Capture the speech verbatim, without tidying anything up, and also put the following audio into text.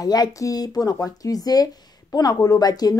Ayaki mpona koaccuser, mpona koloba ke.